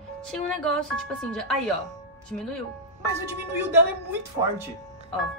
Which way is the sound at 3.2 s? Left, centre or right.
Centre.